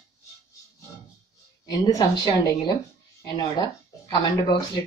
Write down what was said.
എന്ത് സംശയം ഉണ്ടെങ്കിലും എന്നോട് കമൻറ്റ് ബോക്സിൽ.